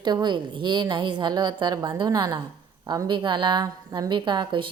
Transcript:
होईल. हे नाही झालं तर बांधून आणा. अंबिका कशी.